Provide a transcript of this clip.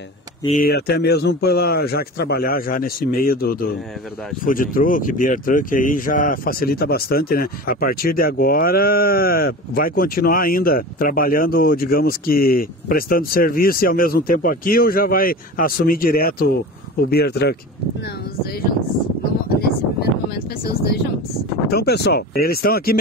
E até mesmo pela, já que trabalhar já nesse meio do É verdade, também. food Truck, beer truck aí já facilita bastante, né? A partir de agora vai continuar ainda trabalhando, digamos que prestando serviço e ao mesmo tempo aqui, ou já vai assumir direto o beer truck? Não, os dois juntos. Nesse primeiro momento vai ser os dois juntos. Então, pessoal, eles estão aqui.